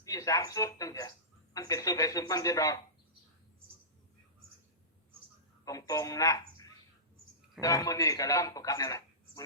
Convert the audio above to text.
มีสามชุดจังซี่ มันเป็นชุดไปชุดมันจะดอก ตรงๆ นะ แต่ว่ามื้อนี้ก็เริ่มตกกลับนี่แหละ มื้อ